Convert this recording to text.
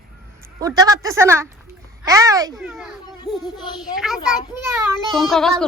উঠতে পারতেছে না। এই।